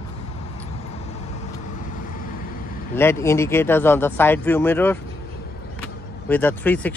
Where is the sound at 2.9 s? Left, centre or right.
Centre.